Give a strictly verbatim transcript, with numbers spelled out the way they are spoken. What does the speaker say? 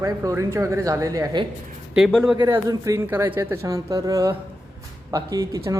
फ्लोरिंगचे वगैरे झालेले आहे. टेबल वगैरे अजून क्लीन करायचे आहे. त्याच्यानंतर अ, बाकी किचन.